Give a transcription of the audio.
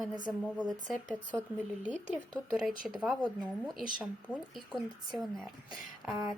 Мене замовили, це 500 мл. Тут, до речі, два в одному, і шампунь, і кондиціонер.